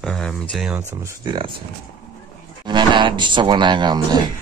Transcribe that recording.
हामी चाहिँ यहाँसम्म सुतिरहेको छौँ। बिहान आएर डिस्टर्ब गर्न आएको हामीलाई।